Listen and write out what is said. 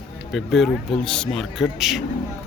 Pebbair bulls market.